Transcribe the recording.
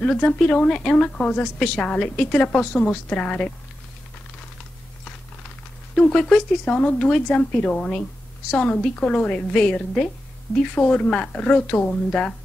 Lo zampirone è una cosa speciale e te la posso mostrare. Dunque, questi sono due zampironi, sono di colore verde, di forma rotonda.